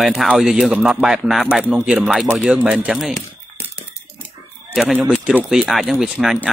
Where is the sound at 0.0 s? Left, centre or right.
Centre.